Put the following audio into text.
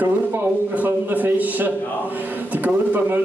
Gürben unten können fischen. Der Gürben.